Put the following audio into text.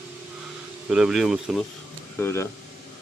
Görebiliyor musunuz? Şöyle.